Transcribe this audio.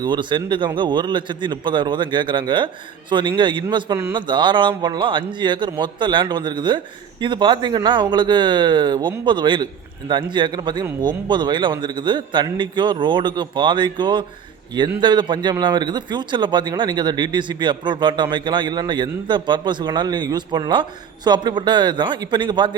ஒரு சென்ட்டுக்கு அவங்க 1,30,000 ரூபா தான் கேட்குறாங்க. ஸோ நீங்கள் இன்வெஸ்ட் பண்ணணும்னா தாராளமாக பண்ணலாம். 5 ஏக்கர் மொத்த லேண்ட் வந்துருக்குது. இது பார்த்தீங்கன்னா உங்களுக்கு 9 வயல். இந்த 5 ஏக்கர் பார்த்தீங்கன்னா 9 வயலாக வந்திருக்குது. தண்ணிக்கோ ரோடுக்கோ பாதைக்கோ எந்தவித பஞ்சம் இல்லாமல் இருக்குது. ஃப்யூச்சரில் பார்த்தீங்கன்னா நீங்கள் அதை DTCP approval plot அமைக்கலாம். இல்லைன்னா எந்த பர்பஸ் வேணாலும் நீங்கள் யூஸ் பண்ணலாம். ஸோ அப்படிப்பட்ட இதுதான். இப்போ நீங்கள் பார்த்தீங்கன்னா.